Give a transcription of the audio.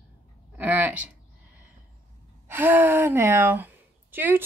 All right. Now, due